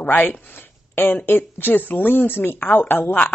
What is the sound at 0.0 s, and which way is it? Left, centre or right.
A woman's voice, left.